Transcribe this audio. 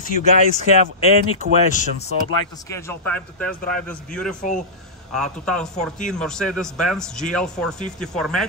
If you guys have any questions, so I'd like to schedule time to test drive this beautiful 2014 Mercedes-Benz GL450 4MATIC.